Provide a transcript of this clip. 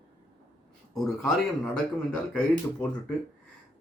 ஒரு காரியம் நடக்கும் என்றால் கையெழுத்து போட்டுட்டு.